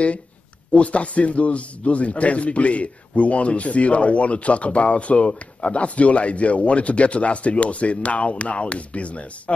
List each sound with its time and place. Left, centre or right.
0.7 s speech: left